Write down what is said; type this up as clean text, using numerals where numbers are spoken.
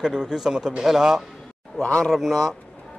Ka dhigo kii samata bixi lahaa. Waxaan rabnaa.